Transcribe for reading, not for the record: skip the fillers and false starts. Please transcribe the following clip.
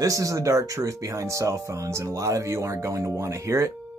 This is the dark truth behind cell phones, and a lot of you aren't going to want to hear it.